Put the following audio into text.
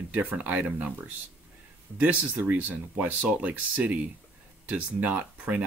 And different item numbers. This is the reason why Salt Lake City does not print